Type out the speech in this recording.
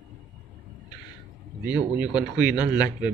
Ví dụ như con khuy nó lệch về.